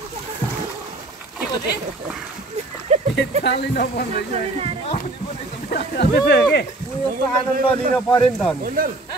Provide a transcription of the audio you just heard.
आनन्द लिन पर्यो नि त।